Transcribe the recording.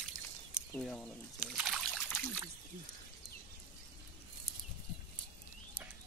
তুই আমার।